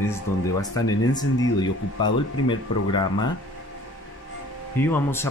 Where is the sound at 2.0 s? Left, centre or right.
Left.